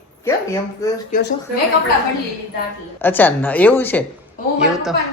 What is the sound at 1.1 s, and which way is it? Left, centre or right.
Speech, left.